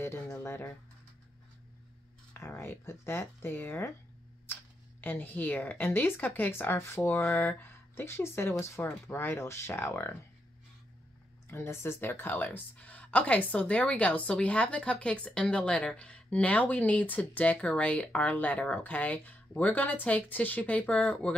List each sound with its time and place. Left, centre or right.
0.0 s a sound: left
2.4 s speech: left
4.5 s camera: left
5.0 s speech: left
11.5 s speech: left; by 21.4 s centre